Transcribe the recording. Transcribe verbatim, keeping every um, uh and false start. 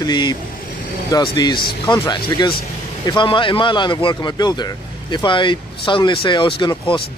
Does these contracts, because if I'm in my line of work, I'm a builder. If I suddenly say, oh, it's gonna cost